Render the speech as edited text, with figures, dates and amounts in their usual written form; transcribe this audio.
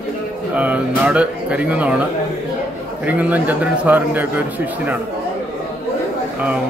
നാട് കരിങ്കുന്നമാണ്. കരിങ്കുന്നം ചന്ദ്രൻ സാറിന്റെ ഒക്കെ ഒരു ശിഷ്യനാണ്.